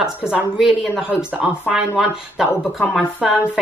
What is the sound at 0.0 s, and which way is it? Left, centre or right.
Speech, centre.